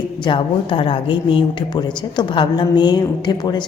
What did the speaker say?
যাব তার আগেই মেয়ে উঠে পড়েছে। তো ভাবলাম মেয়ে উঠে পড়েছে।